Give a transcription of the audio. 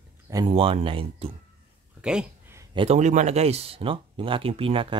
And 192. Okay? Itong lima na guys, no? Yung aking pinaka